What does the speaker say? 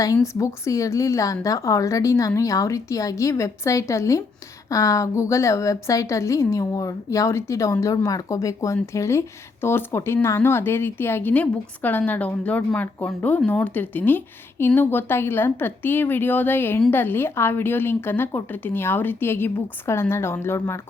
Science books ಇರಲಿಲ್ಲ ಅಂದ್ರೆ already ನಾನು ಯಾವ ರೀತಿಯಾಗಿ ವೆಬ್ಸೈಟಲ್ಲಿ, ಗೂಗಲ್ ವೆಬ್ಸೈಟಲ್ಲಿ ನೀವು ಯಾವ ರೀತಿ ಡೌನ್ಲೋಡ್ ಮಾಡ್ಕೋಬೇಕು ಅಂಥೇಳಿ ತೋರಿಸ್ಕೊಟ್ಟಿನಿ. ನಾನು ಅದೇ ರೀತಿಯಾಗಿಯೇ ಬುಕ್ಸ್ಗಳನ್ನು ಡೌನ್ಲೋಡ್ ಮಾಡಿಕೊಂಡು ನೋಡ್ತಿರ್ತೀನಿ. ಇನ್ನೂ ಗೊತ್ತಾಗಿಲ್ಲ ಅಂದ್ರೆ ಪ್ರತಿ ವಿಡಿಯೋದ ಎಂಡಲ್ಲಿ ಆ ವಿಡಿಯೋ ಲಿಂಕನ್ನು ಕೊಟ್ಟಿರ್ತೀನಿ, ಯಾವ ರೀತಿಯಾಗಿ ಬುಕ್ಸ್ಗಳನ್ನು ಡೌನ್ಲೋಡ್ ಮಾಡ್ಕೊ.